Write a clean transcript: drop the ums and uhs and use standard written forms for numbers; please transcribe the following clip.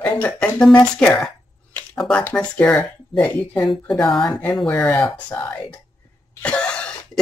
And the mascara, a black mascara that you can put on and wear outside.